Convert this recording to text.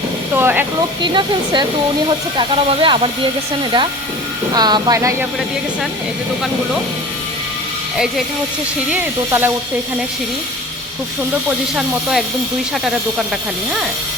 তো এক লোক কিনে ফেলছে, তো উনি হচ্ছে টাকার অভাবে আবার দিয়ে গেছেন, এটা বায়না ইয়া করে দিয়ে গেছেন। এই যে দোকানগুলো, এই যে এটা হচ্ছে সিঁড়ি, দোতলায় উঠতে এখানে সিঁড়ি, খুব সুন্দর পজিশন মতো, একদম দুই শাটারের দোকানটা খালি। হ্যাঁ।